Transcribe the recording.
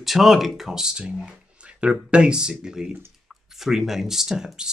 Target costing, there are basically three main steps.